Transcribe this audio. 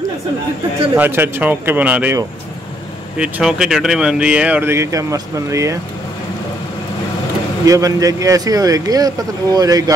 अच्छा, छोंक के बना रही हो। ये छोंक की चटनी बन रही है और देखिए क्या मस्त बन रही है। ये बन जाएगी, ऐसी होएगी या पतली वो हो जाएगी।